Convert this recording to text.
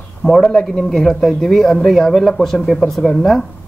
Model ಆಗಿ ನಿಮಗೆ ಹೇಳ್ತಾ ಇದ್ದೀವಿ. ಅಂದರೆ ಯಾವೆಲ್ಲ ಕ್ವಶನ್ ಪೇಪರ್ಸ್ಗಳನ್ನು.